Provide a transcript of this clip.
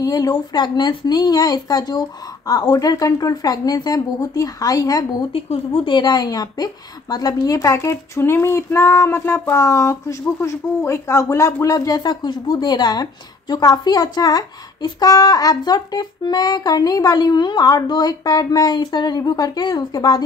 ये लो फ्रेगनेंस नहीं है, इसका जो order control fragrance है बहुत ही हाई है, बहुत ही खुशबू दे रहा है यहाँ पे। मतलब ये पैकेट छूने में इतना मतलब खुशबू खुशबू एक गुलाब गुलाब जैसा खुशबू दे रहा है, जो काफ़ी अच्छा है। इसका एब्जॉर्ब टेस्ट मैं करने ही वाली हूँ और दो एक पैड मैं इस तरह रिव्यू करके उसके बाद ही।